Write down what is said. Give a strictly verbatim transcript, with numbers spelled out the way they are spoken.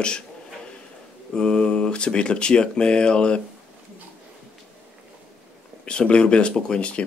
Chce být lepší jak my, ale my jsme byli hrubě nespokojení s tím.